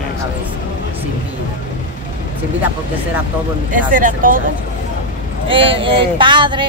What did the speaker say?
La cabeza, sin vida. Sin vida, porque ese era todo en mi casa. Ese era todo. El padre.